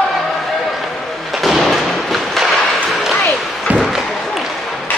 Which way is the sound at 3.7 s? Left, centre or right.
Right.